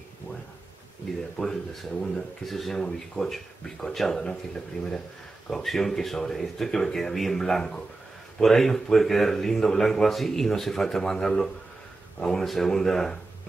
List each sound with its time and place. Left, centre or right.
1.4 s speech: centre